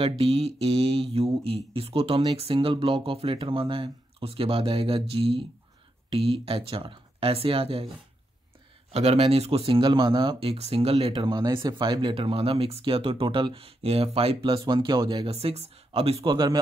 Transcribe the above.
DAUE, इसको तो हमने एक single block of letter माना है, उसके बाद आएगा GTHR, ऐसे आ जाएगा। अगर मैंने इसको सिंगल माना, एक सिंगल लेटर माना, इसे 5 लेटर माना, मिक्स किया तो टोटल 5 + 1 क्या हो जाएगा, 6। अब इसको अगर मैं